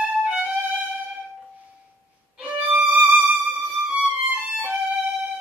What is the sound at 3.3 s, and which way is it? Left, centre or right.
Music, right.